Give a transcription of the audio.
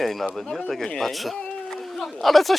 Nawet, nie? Tak jak patrzę. Ale coś.